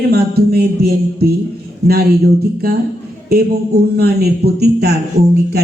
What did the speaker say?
মাধ্যমে বিএনপি নারীর অধিকার এবং উন্নয়নের প্রতি তার অঙ্গীকার।